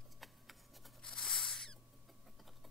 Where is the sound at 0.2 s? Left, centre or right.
Centre.